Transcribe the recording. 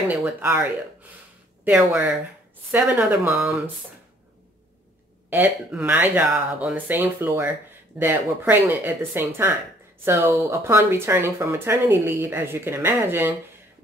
With Aryah. There were 7 other moms at my job on the same floor that were pregnant at the same time. So upon returning from maternity leave, as you can imagine,